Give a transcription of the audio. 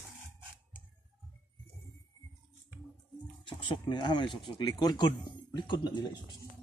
Suksok ni, ah, may suksok likod. Likod, likod na nila isuksok.